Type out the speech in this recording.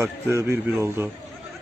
Bıraktı. 1-1 oldu.